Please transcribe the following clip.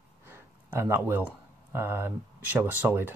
and that will show a solid.